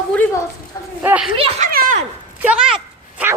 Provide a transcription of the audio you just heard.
머리 박았어. 우리 하면 제가.